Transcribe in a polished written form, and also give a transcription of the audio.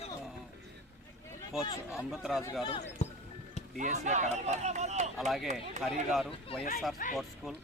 Coach Amrutharaju గారు, DSA Kadapa, అలాగే హరి గారు, వైఎస్ఆర్ స్పోర్ట్స్ స్కూల్.